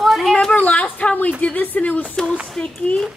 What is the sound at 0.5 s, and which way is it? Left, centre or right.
Speech, left.